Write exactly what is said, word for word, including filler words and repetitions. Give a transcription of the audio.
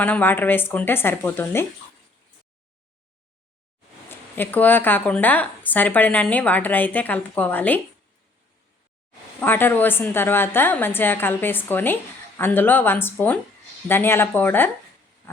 మనం వాటర్ వేసుకుంటే సరిపోతుంది. ఎక్కువగా కాకుండా సరిపడినన్ని వాటర్ అయితే కలుపుకోవాలి. వాటర్ పోసిన తర్వాత మంచిగా కలిపేసుకొని అందులో వన్ స్పూన్ ధనియాల పౌడర్.